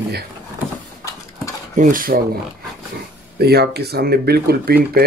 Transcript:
इंशाअल्लाह ये आपके सामने बिल्कुल पिन पे।